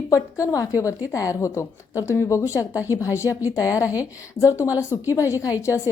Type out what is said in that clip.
पटकन वाफेवरती तयार होतो. तर तुम्ही बघू शकता ही भाजी आपली तयार आहे. जर तुम्हाला सुकी भाजी खायची असेल.